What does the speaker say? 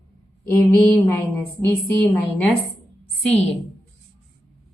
AB minus BC minus CA.